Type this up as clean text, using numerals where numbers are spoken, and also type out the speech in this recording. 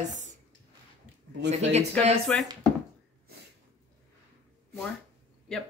Blue So he gets Go this way. More. Yep.